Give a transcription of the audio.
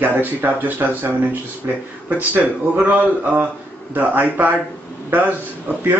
Galaxy Tab just has a 7-inch display. But still, overall, the iPad does appear